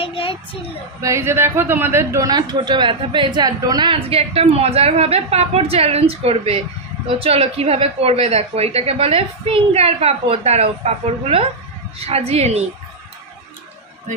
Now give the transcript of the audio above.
গেছিল। তো এই যে দেখো, তোমাদের ডোনা ঠোঁটে ব্যথা পেয়েছে। আর ডোনা আজকে একটা মজার ভাবে পাঁপড় চ্যালেঞ্জ করবে। তো চলো, কিভাবে করবে দেখো। এটাকে বলে ফিঙ্গার পাঁপড়। দাঁড়াও, পাঁপড়গুলো সাজিয়ে নিই।